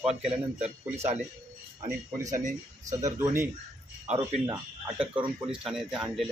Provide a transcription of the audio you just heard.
Call केल्यानंतर police आले आणि पोलिसांनी सदर दोन्ही आरोपींना अटक करून पोलीस ठाणे येथे आणलेले.